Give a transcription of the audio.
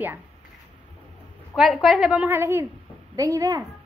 ¿Cuáles le vamos a elegir? Den ideas.